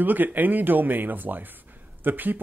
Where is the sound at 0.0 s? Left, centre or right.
Right.